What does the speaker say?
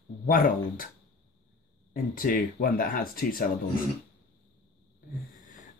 World into one that has two syllables.